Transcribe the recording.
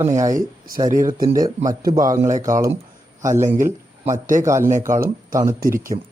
സാധാരണയായി ശരീരത്തിൻ്റെ മറ്റ് ഭാഗങ്ങളെക്കാളും അല്ലെങ്കിൽ മറ്റേ കാലിനേക്കാളും തണുത്തിരിക്കും.